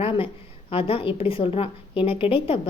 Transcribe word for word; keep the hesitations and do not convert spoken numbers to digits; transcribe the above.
அதான் இப்படி சொல்கிறான் என கிடைத்த.